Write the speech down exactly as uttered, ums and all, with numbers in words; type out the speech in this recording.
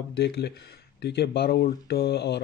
देख ले, ठीक है, बारह वोल्ट और।